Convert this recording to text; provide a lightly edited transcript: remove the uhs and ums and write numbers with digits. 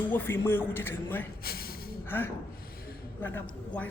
ดูว่าฝีมือกูจะถึงไหม ฮะ ระดับวัย